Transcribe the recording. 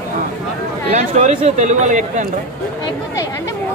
ఇలాంటి స్టోరీస్ తెలుగు వాళ్ళకి ఎక్కుతాయంటారా? ఎక్కుతాయి అంటే.